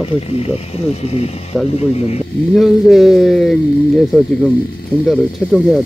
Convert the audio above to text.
하고 있습니다. 풀을 지금 날리고 있는데 2년생에서 지금 종자를 채종해야.